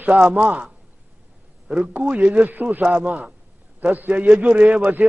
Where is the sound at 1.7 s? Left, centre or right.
Right.